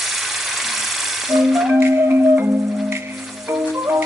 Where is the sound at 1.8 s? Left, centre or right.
Right.